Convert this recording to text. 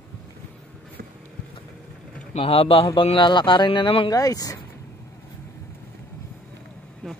Mahaba-habang lalakarin na naman guys. No.